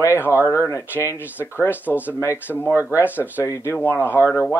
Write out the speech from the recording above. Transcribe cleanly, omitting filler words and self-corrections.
Way harder, and it changes the crystals and makes them more aggressive. So you do want a harder wax.